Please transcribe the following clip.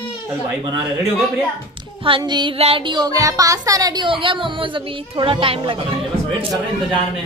अभी भाई बना रहे, रेडी हो गया प्रिया? हाँ जी रेडी हो गया, पास्ता रेडी हो गया, मोमोज अभी थोड़ा टाइम लगेगा, बस वेट कर रहे हैं, इंतजार में।